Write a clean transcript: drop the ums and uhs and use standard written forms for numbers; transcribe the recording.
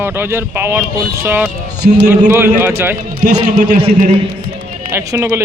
অজয়ের powerful shot. সুন্দর গোল। গোল অজয়। 10 নম্বর জার্সিধারী। 1-0 গোলে।